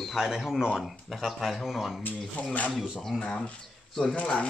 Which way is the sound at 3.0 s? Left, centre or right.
Centre.